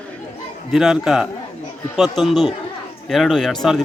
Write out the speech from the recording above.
ದಿನಾಂಕ 21/2/2000.